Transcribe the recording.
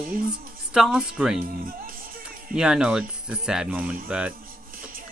Starscream. Yeah, I know it's a sad moment, but